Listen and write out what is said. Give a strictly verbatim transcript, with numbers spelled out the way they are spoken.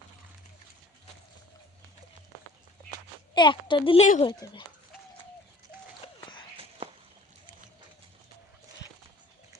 একটা দিলেই হয়ে যাবে।